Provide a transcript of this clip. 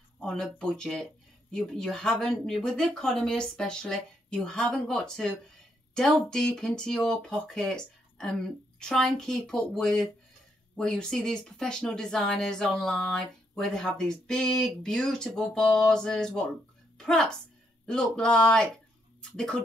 on a budget. You haven't, with the economy especially, you haven't got to delve deep into your pockets and try and keep up with where you see these professional designers online where they have these big beautiful vases, what perhaps look like they could